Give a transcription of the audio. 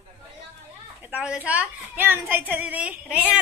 यता आउँदैछ, यहाँ हुनुहुन्छ इच्छा दिदी र यहाँ।